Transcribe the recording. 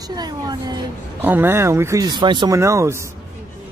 I wanted. Oh man, we could just find someone else.